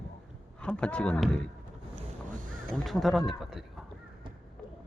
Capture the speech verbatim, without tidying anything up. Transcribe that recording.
한 판 찍었는데 엄청 달았네, 배터리가.